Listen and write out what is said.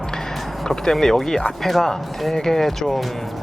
그렇기 때문에 여기 앞에가 되게 좀